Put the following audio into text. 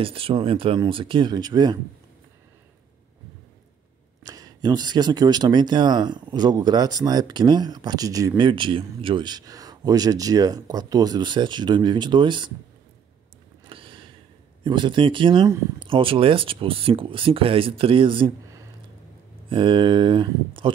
Deixa eu entrar nos aqui pra gente ver. E não se esqueçam que hoje também tem o jogo grátis na Epic, né? A partir de meio-dia de hoje. Hoje é dia 14 de 7 de 2022. E você tem aqui, né? Outlast por R$ 5,13.